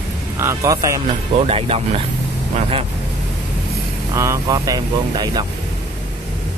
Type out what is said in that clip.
Có tem nè của Đại Đồng nè, mà thấy không? Có tem của Đại Đồng.